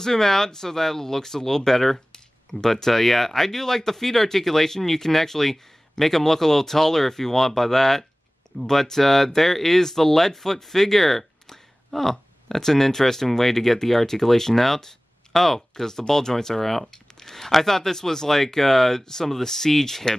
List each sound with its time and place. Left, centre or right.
0.0 s speech: centre
15.7 s speech: centre